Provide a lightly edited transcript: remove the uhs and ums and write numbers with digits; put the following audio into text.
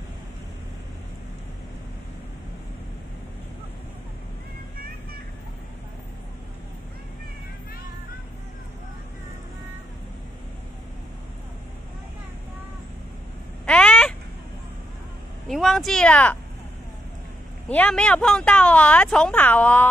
哎，你忘记了？你要没有碰到哦，要重跑哦。